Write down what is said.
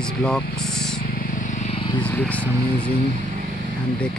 These blocks, this looks amazing, and they